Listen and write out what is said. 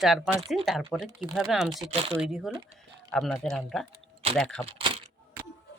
4-5 দিন, তারপরে কিভাবে আমশিটা তৈরি হলো আপনাদের আমরা দেখাবো।